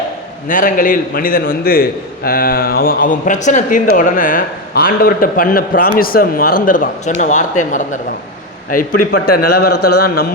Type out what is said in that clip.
நேரங்களில் மனிதன் வந்து அவன் பிரச்சனை தீர்ந்த உடனே ஆண்டவர்கிட்ட பண்ண ப்ராமிஸை மறந்துடுதான், சொன்ன வார்த்தையை மறந்துடுதான். இப்படிப்பட்ட நிலவரத்தில் தான்.